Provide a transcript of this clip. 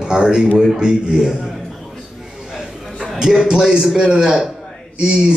Party would begin. Gip plays a bit of that easy.